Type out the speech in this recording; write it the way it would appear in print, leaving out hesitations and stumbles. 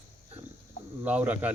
Laura.